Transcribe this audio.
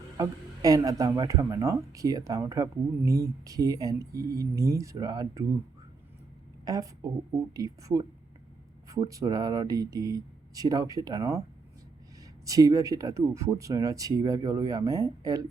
N အတန်ပဲထွက်မယ်နော်။ K အတန်မထွက်ဘူး။ Knee K N E E knee ဆိုတာဒူး။ F O O T foot foot ဆိုတာတော့ဒီခြေထောက်ဖြစ်တာနော်ခြေပဲဖြစ်တာသူ့ foot ဆိုရင်တော့ခြေပဲပြောလို့ရမယ်။ L